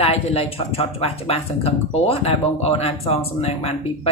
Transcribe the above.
ដែលជាលេខឆុតឆុតច្បាស់ច្បាស់សង្ឃឹមខ្ពស់ដែលបងប្អូនអាចផ្សងសំណាងបានពី